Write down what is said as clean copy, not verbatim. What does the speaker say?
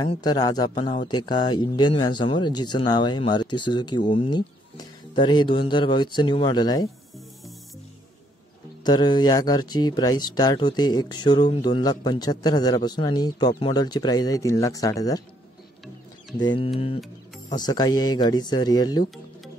तर आज आपण आहोत एका इंडियन व्हॅनसमोर, जिचं नाव आहे मारुती सुझुकी ओमनी. तर हे 2022चं न्यू मॉडेल आहे. तर या कारची प्राईस स्टार्ट होते एक शोरूम 2,75,000पासून आणि टॉप मॉडेलची प्राईस आहे 3,60,000. Then असं काही आहे गाडीचं रिअल लुक.